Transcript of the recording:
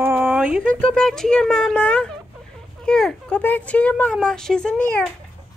Oh, you could go back to your mama. Here, go back to your mama. She's in here.